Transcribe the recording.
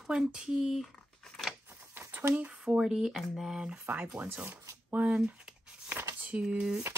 20, 20, 40, and then 5, 1. So 1, 2,